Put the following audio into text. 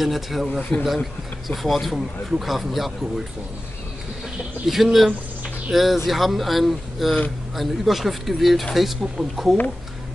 Nett, Herr Unger, vielen Dank, sofort vom Flughafen hier abgeholt worden. Ich finde, Sie haben eine Überschrift gewählt, Facebook und Co.